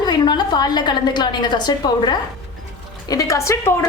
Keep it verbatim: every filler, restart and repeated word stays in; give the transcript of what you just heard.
வேணும்னாலும் பாலில் கலந்துக்கலாம் நீங்கள் கஸ்டர்ட் பவுடரை. இது கஸ்டர்ட் பவுடர்.